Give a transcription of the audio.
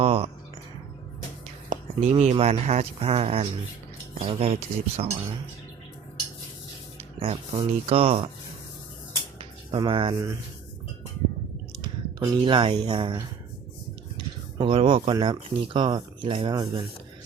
อันนี้มีประมาณ55อันแล้วก็เป็น72นะครับ ตรงนี้ก็ ประมาณ ตรงนี้ลายผมก็บอกก่อนนะครับ อันนี้ก็มีลายบ้างเหมือนกัน